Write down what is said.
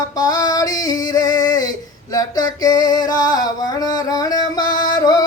પાડી રે, લટકે રાવણ રણ મારો.